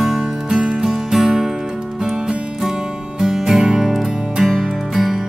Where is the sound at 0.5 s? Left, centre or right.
Right.